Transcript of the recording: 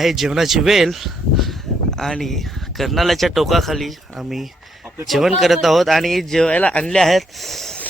आहे जेवणाची वेळ आणि कर्नालाच्या टोकाखाली आम्ही जेवण करत आहोत आणि जेवायला आणले आहेत.